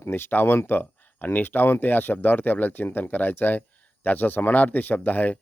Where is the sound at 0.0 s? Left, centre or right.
Left.